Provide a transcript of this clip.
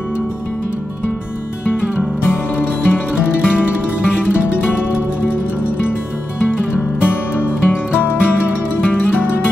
(no speech)